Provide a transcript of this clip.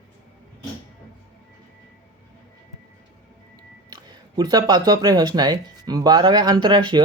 पुढचा पाचवा प्रश्न आहे, 12व्या आंतरराष्ट्रीय.